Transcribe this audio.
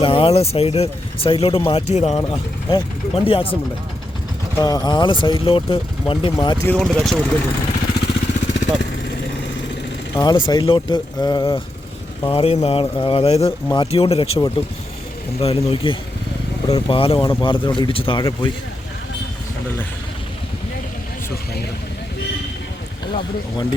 ആള് സൈഡിലോട്ട് മാറ്റിയതാണ്. വണ്ടി ആക്സിഡന്റ് ഉണ്ട്. ആള് സൈഡിലോട്ട് വണ്ടി മാറ്റിയത് കൊണ്ട് രക്ഷപ്പെട്ടു. ആള് സൈഡിലോട്ട് മാറിയെന്നാണ്, അതായത് മാറ്റിയോണ്ട് രക്ഷപ്പെട്ടു. എന്തായാലും നോക്കി, ഇവിടെ ഒരു പാലമാണ്, പാലത്തിനോട് ഇടിച്ച് താഴെ പോയി. കണ്ടല്ലേ? ശ്ശോ, ഭയങ്കര വണ്ടി.